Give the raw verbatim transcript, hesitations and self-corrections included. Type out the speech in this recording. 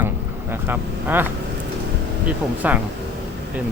นะครับอ่ะ ที่ผมสั่งเป็น